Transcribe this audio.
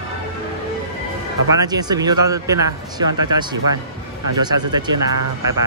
好吧，那今天视频就到这边啦，希望大家喜欢，那就下次再见啦，拜拜。